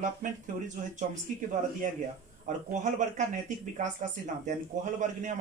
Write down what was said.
Development theory जो है Chomsky के द्वारा दिया गया। और कोहलबर्ग का नैतिक विकास का सिद्धांत, यानी कोहलबर्ग ने।